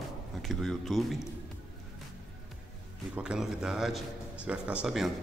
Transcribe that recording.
aqui do YouTube. E qualquer novidade, você vai ficar sabendo.